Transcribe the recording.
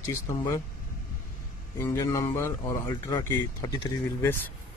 25 number, engine number और ultra की 33 wheel base.